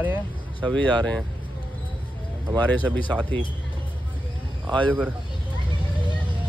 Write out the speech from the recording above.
सभी जा रहे हैं हमारे सभी साथी। आज फिर।